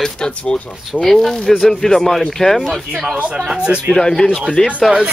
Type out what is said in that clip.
11.2. So, wir sind wieder mal im Camp. Es ist wieder ein wenig belebter als